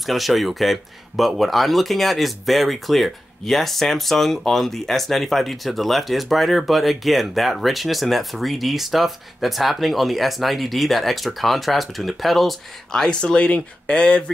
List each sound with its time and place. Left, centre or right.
0.0 s speech: centre
12.9 s speech: centre